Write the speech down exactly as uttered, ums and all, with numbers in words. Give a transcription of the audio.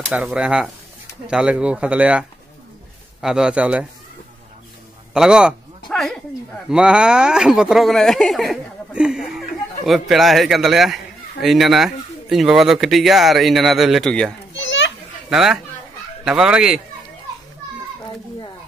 तारपरे हाँ चावले को खातलेया आदवा चावले तलागो मा बतरो कना। ओय पेड़ा हेज कान तलेया। इन नाना इन बाबा दो कटी गया और इन नाना दो लेटू गया। नाना नपाय बड़ा की।